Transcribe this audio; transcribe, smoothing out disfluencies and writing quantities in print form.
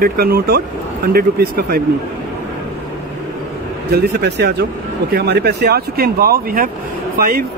का नोट और 100 रुपीज़ का 5 नोट। जल्दी से पैसे आ जाओ। ओके, हमारे पैसे आ चुके हैं। Wow, we have 5।